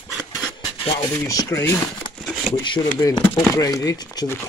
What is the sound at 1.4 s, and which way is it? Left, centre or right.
Speech, left.